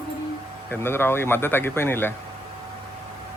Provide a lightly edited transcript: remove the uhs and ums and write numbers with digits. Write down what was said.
ఎందుకు రావు? ఈ మధ్య తగ్గిపోయినాయిలే.